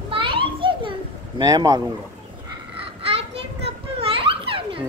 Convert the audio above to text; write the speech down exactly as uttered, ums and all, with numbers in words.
मैं मारूंगा।